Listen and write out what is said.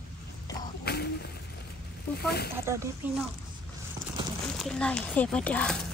ดอกนึง มีคนตัดเอาเด้อพี่น้อง ไม่เป็นไร เทวดา